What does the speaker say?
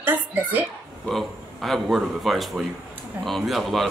That's it. Well, I have a word of advice for you. Okay. You have a lot of